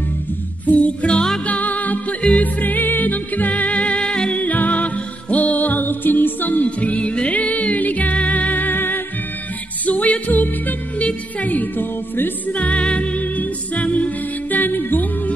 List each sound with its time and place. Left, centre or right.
0.7 s music: left
4.4 s music: left
9.8 s music: left
12.5 s music: left